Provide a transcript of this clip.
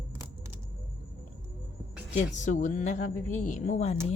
70 นะคะพี่ๆเมื่อวานนี้